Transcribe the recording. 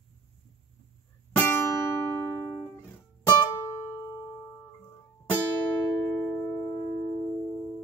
(no speech)